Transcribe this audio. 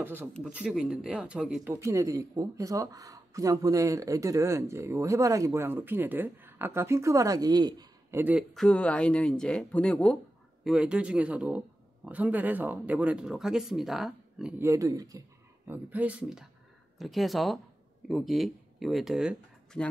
없어서 못 추리고 있는데요. 저기 또 핀 애들이 있고 해서 그냥 보낼 애들은 이제 요 해바라기 모양으로 핀 애들, 아까 핑크바라기 애들 그 아이는 이제 보내고 요 애들 중에서도 선별해서 내보내도록 하겠습니다. 네, 얘도 이렇게 여기 펴 있습니다. 그렇게 해서 여기 요 애들 그냥.